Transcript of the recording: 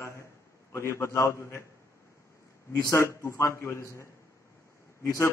है और ये बदलाव जो है निसर्ग तूफान की वजह से है। निसर्ग।